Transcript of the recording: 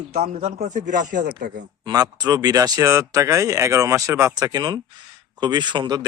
দাম নির্ধারণ করেছে 82,000 টাকা। মাত্র 82,000 টাকায় 11 মাসের বাচ্চা কিনুন, খুবই সুন্দর।